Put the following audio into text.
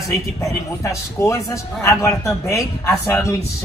A gente perde muitas coisas, agora também a senhora não enxerga.